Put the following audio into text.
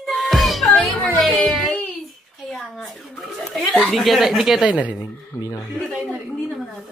Favorite! Kaya nga. Hindi kaya tayo narinig. Hindi naman. Hindi naman natin.